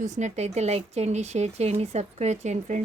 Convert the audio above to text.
చూసినట్టయితే లైక్ చేయండి, షేర్ చేయండి, సబ్స్క్రైబ్ చేయండి ఫ్రెండ్స్.